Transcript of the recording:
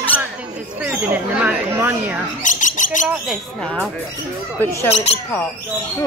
Might think there's food in it and they might come on you. Go like this now, but show it the pot.